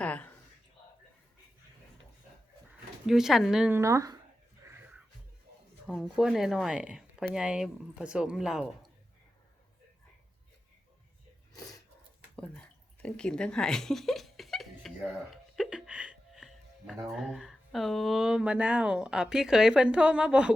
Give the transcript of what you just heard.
ค่ะ อยู่ชั้นหนึ่งเนาะ ห้องครัวน้อยๆ พ่อใหญ่ผสมเหล้า พู้นน่ะ ทั้งกินทั้งไห้ Yeah. มะนาว โอ้ มะนาวพี่เขยเพิ่นโทรมาบอก